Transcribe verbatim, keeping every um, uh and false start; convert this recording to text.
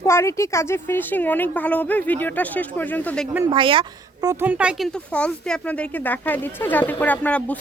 Quality, কাজের finishing অনেক ভালো হবে। ভিডিওটা শেষ পর্যন্ত দেখবেন। ভাইয়া প্রথমটাই কিন্তু ফলস দিয়ে আপনাদেরকে দেখায় দিচ্ছে, যাতে করে আপনারা বুঝতে।